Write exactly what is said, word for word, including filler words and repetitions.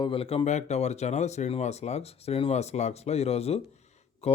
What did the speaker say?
Welcome back to our channel Srinivas vlogs. Srinivas లాగ్స్లో ఈరోజు.